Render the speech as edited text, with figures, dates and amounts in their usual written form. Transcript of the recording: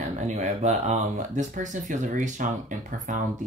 Anyway, but this person feels a very strong and profound